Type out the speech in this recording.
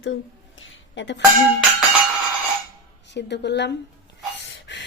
তো এতক্ষণ সিদ্ধ করলাম।